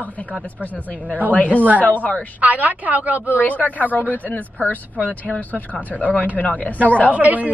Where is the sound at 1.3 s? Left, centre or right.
Left.